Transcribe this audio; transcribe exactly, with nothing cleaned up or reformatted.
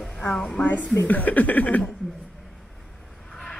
Out my speaker.